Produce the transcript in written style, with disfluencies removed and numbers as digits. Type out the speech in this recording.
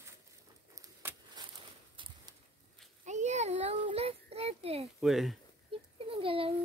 Aiya, longbla stret ya. We? Yupela.